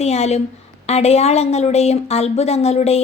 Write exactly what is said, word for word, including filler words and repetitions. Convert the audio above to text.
യാലും അടയാളങ്ങളുടെയും അത്ഭുതങ്ങളുടെയും.